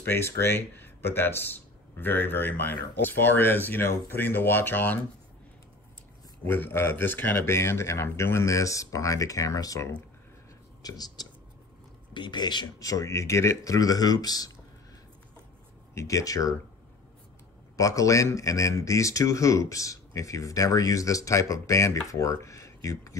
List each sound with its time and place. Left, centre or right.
0.0 s speech: left
6.4 s speech: left
10.8 s speech: left
12.1 s speech: left
12.7 s speech: left
15.9 s speech: left
17.7 s speech: left